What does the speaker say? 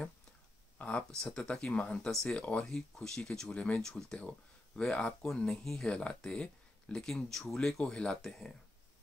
आप सत्यता की महानता से और ही खुशी के झूले में झूलते हो। वे आपको नहीं हिलाते, लेकिन झूले को हिलाते हैं।